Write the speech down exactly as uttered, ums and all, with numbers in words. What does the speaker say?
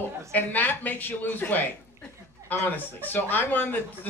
And that makes you lose weight, honestly. So I'm on the, the